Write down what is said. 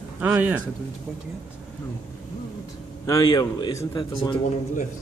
Oh, yeah. Is that what it's pointing at? No. Oh, yeah, isn't that the one? Is it the one on the left?